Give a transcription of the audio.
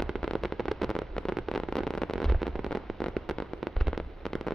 (no speech)